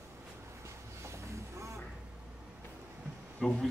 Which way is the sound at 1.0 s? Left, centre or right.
Right.